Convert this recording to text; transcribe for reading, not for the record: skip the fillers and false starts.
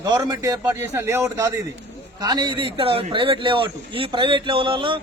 Government ఏర్పాటు చేసిన layout కాదు ఇది. కానీ ఇది ఇక్కడ ప్రైవేట్ లేఅవుట్. ఈ ప్రైవేట్ లేఅవుట్లలో.